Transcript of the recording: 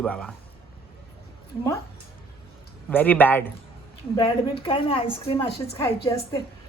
बाबा. मग? Very bad. Bad bit काय नाही, आईस्क्रीम अशीच खायची असते.